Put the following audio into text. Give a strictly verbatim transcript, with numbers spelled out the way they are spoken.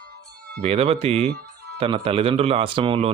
వేదవతి తన తల్లిదండ్రుల ఆశ్రమంలో.